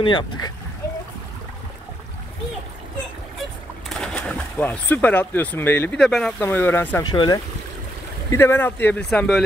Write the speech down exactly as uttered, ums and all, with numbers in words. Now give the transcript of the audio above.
Yaptık. Evet. Bir, iki, üç. Vay, süper atlıyorsun Beyli. Bir de ben atlamayı öğrensem şöyle. Bir de ben atlayabilsem böyle.